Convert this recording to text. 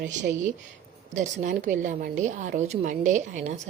Fresh అయ్యి దర్శనానికి వెళ్ళామండి. ఆ రోజు మండే అయినా సరే.